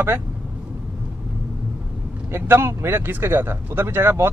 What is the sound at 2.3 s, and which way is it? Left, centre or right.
Speech, right.